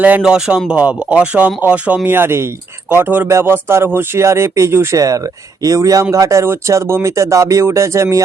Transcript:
অসম্ভব, অসম অসমিয়ারই, কঠোর ব্যবস্থার হুঁশিয়ারি পীযূষের। ইউরিয়াম ঘাটের উচ্ছেদ ভূমিতে দাবি উঠেছে।